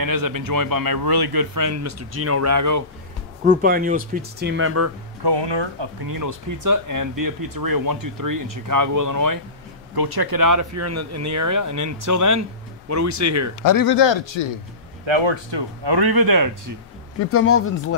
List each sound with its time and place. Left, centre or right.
0.0 s speech: right
3.4 s speech: right
5.2 s speech: right
6.1 s speech: right
9.9 s speech: right
13.6 s speech: left
15.5 s speech: right
17.3 s speech: left